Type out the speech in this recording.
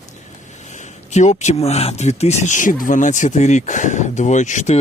Kia Optima, 2012 рік, 2.4.